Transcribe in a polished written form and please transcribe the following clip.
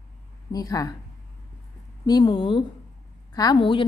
นี่ค่ะ มีหมู ขาหมูอยู่